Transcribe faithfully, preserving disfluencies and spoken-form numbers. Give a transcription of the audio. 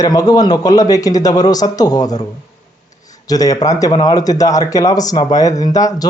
ಮಗುವನ್ನು ಕೊಲ್ಲಬೇಕೆಂದಿದ್ದವರು ಸತ್ತು ಹೋದರು. ಜುದೆಯ ಪ್ರಾಂತ್ಯವನ್ನು ಆಳುತ್ತಿದ್ದ ಅರ್ಕೆಲಾವಸನ ಭಯದಿಂದ.